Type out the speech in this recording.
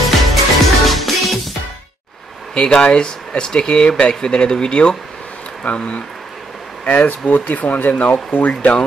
Hey guys, STech here, back with another video. As both the phones have now cooled down.